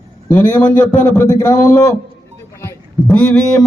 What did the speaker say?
నేనేమని చెప్పాను, ప్రతి గ్రామంలో బివి.